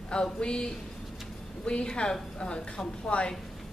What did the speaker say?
We have complied.